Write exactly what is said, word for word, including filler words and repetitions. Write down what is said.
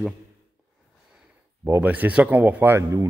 Là. Bon, ben, c'est ça qu'on va faire, nous.